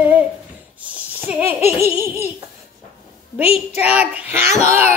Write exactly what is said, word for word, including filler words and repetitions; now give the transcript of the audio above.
Shake. Beat Jack Hammer.